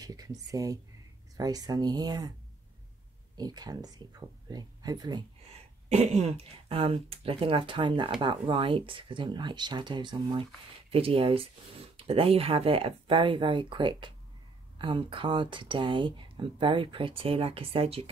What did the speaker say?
You can see it's very sunny here. You can see probably, hopefully. But I think I've timed that about right. I don't like shadows on my videos. But there you have it, a very, very quick card today, and very pretty. Like I said, you